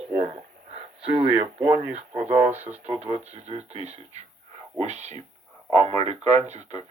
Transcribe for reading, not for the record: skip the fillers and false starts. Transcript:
Сили Японії складалися з 120 тисяч осіб, американців та.